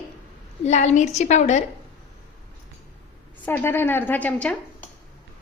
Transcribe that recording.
लाल मिरची पावडर साधारण अर्धा चमचा.